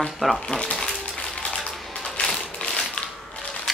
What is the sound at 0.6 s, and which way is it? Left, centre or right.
Speech, centre.